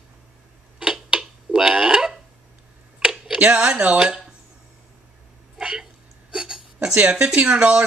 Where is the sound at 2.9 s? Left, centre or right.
Right.